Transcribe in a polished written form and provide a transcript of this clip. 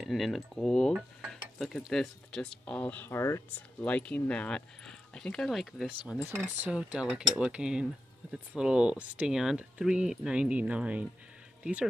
And in the gold. Look at this, just all hearts. Liking that. I think I like this one. This one's so delicate looking with its little stand. $3.99. These are